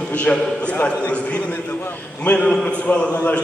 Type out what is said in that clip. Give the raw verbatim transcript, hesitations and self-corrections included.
Бюджету достатньо роздрібний. Ми не напрацювали належні.